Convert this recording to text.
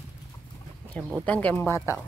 Sabutan kay ang bata oh.